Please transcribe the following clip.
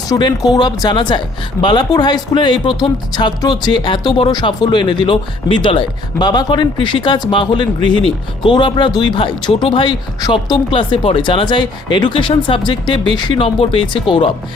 Student Kaurava. জানা যায়, Balapur high স্কুলের এই প্রথম ছাত্র যে এত বড় সাফল্য এনে দিল বিদ্যালয়ে। বাবা করেন কৃষিকাজ, মা হলেন গৃহিণী। কৌরবরা দুই ভাই, ছোট ভাই সপ্তম ক্লাসে পড়ে। জানা যায়, এডুকেশন সাবজেক্টে বেশি নম্বর পেয়েছে কৌরব।